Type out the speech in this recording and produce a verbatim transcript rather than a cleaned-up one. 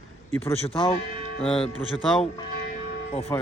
І прочитав, е, прочитав.